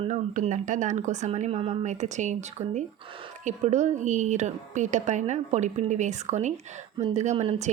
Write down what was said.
ఉంటుందంట. దానికోసమని మా మమ్మీ అయితే చేయించుకుంది. ఇప్పుడు ఈ పీట పైన పొడిపిండి వేసుకొని ముందుగా మనం.